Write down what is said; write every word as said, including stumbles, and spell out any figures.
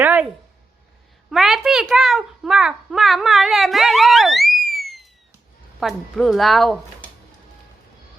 เลย แม่พี่ก้าวมามามาเลยแม่เร็ว ปั่นปลื้อเรา